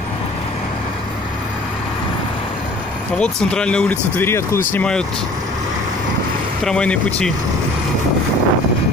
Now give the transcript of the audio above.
А вот центральная улица Твери, откуда снимают трамвайные пути.